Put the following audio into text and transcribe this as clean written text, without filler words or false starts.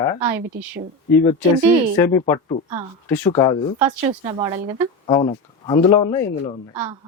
ఇవి టిష్యూ. ఇవి వచ్చేసి సెమీ పట్టు, టిష్యూ కాదు. ఫస్ట్ చూసిన మోడల్ కదా? అవునక్క, అందులో ఉన్నాయి, ఇందులో ఉన్నాయి.